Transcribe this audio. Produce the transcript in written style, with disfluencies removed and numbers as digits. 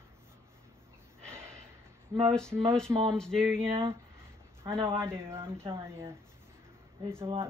Most moms do, you know. I know I do. I'm telling you. It's a lot.